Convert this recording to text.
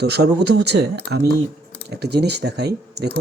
তো সর্বপ্রথম হচ্ছে আমি একটা জিনিস দেখাই। দেখুন।